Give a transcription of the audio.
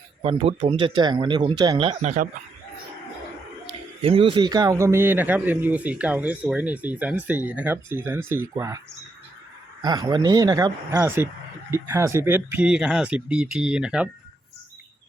วันพุธผมจะแจ้งวันนี้ผมแจ้งแล้วนะครับ MU49 ก็มีนะครับ MU49 สวยๆนี่404,000นะครับ404,000กว่า อ่ะวันนี้นะครับ50 50 SP กับ50 DT นะครับ